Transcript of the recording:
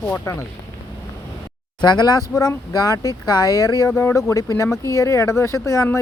സ്പോട്ടാണിത്. സകലേഷ്പുരം ഘാട്ടി കയറിയതോടുകൂടി പിന്നെ നമുക്ക് ഈ ഒരു ഇടതുവശത്ത് കാണുന്ന